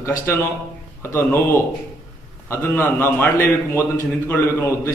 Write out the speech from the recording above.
ಕಷ್ಟನೋ ಅಥವಾ ನೋವು ಅದನ್ನು ನಾವು ಮಾಡಲೇಬೇಕು, 30 ನಿಮಿಷ ನಿಂತ್ಕೊಳ್ಳಬೇಕು ಅನ್ನೋ ಉದ್ದೇಶ.